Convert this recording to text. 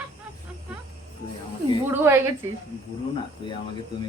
তুই আমাকে বুড়ো হয়ে গেছিস। বুড়ো না, তুই আমাকে তুমি।